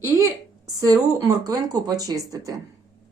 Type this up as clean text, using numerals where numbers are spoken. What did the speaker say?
І сиру морквинку почистити.